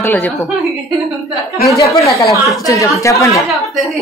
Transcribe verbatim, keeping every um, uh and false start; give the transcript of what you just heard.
చెప్పు, మీరు చెప్పండి అక్క, లేకపోతే కూర్చొని చెప్పండి చెప్పండి.